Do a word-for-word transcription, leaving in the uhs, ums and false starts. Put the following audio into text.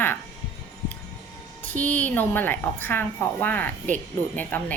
ที่นมมันไหลออกข้างเพราะว่าเด็กดูดในตำแหน่ง